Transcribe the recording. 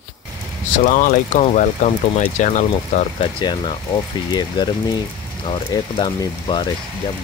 अस्सलाम वालेकुम, welcome to my channel Mukhtar का चैनल। ऑफ ये गर्मी और एकदम ही बारिश। जब।